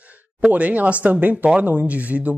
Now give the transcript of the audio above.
Porém, elas também tornam o indivíduo